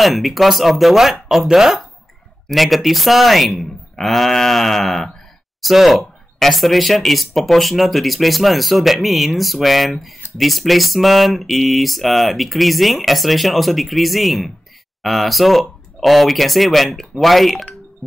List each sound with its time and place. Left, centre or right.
0.0 s speech: centre